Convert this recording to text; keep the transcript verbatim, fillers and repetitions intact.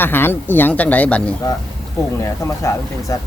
อาหารอีหยังจังไดบัดนี้ ก็กุ้งเนี่ยธรรมชาติมันเป็นสัตว์